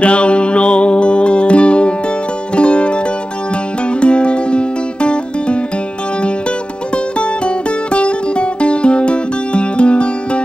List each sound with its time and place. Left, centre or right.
0.0 s music: left
4.0 s music: left
7.2 s music: left